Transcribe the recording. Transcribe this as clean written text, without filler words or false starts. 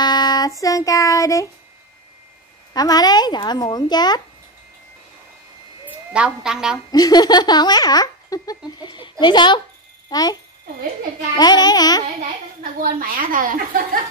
Sơn ca ơi đi. Hả mà đi, trời ơi muộn chết. Đâu, Trăng đâu? Không ấy hả? Đi sao? Đây. Đây đây nè. Để ta quên mẹ thôi.